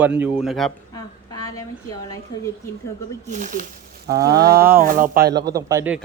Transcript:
วนอยู่นะครับ อ่ะปลาอะไรมันเกี่ยวอะไร เธอจะกินเธอก็ไปกินสิ อ้าวเราไปเราก็ต้องไปด้วย